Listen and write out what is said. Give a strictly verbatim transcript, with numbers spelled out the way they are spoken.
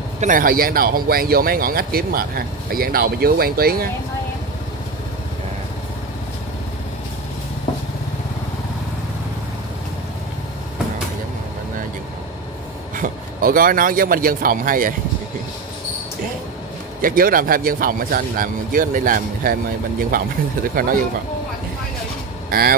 Cái này thời gian đầu không quen vô mấy ngõ ngách kiếm mệt ha. Thời gian đầu mà chưa quen tuyến á. À. Nó giống bên dân phòng. Ủa có nó giống bên dân phòng hay vậy? Chắc trước làm thêm dân phòng mà sao anh làm chứ anh đi làm thêm bên dân phòng. Tôi không nói dân phòng. À.